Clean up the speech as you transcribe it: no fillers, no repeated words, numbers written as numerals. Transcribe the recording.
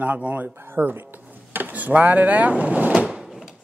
Not going to hurt it. Slide it out.